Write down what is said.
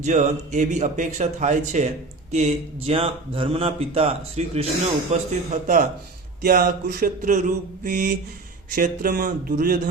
જ એવી અપેક્ષા થાય છે કે જ્યાં ધર્મના પિતા શ્રી કૃષ્ણ ઉપસ્થિત હતા, ત્યાં કુરુક્ષેત્ર રૂપી ક્ષેત્રમાં દુર્યોધન.